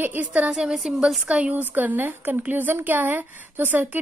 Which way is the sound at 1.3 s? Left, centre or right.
Right.